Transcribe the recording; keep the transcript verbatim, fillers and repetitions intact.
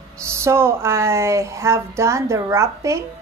So I have done the wrapping.